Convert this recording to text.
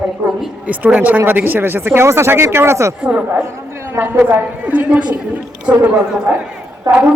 Student সাংবাদিক হিসেবে এসেছে। কি অবস্থা সাকিব, কেমন আছো? সুরকার, নাট্যকার, চিত্রশিল্পী, ছোট গল্পকার।